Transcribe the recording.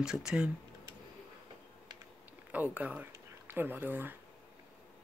To 10. Oh God, what am I doing?